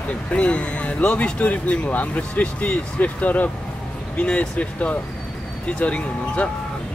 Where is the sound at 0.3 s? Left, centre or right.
Left.